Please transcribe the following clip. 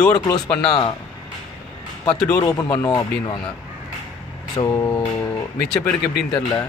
டோரை க்ளோஸ் பண்ணால் 10 door open பண்ணோம் அப்படின்வாங்க. ஸோ மிச்ச பேருக்கு எப்படின்னு தெரில.